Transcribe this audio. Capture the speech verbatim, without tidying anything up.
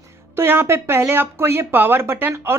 तो यहाँ पे पहले आपको ये पावर बटन और